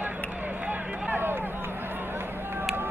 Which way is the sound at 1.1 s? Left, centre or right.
Right.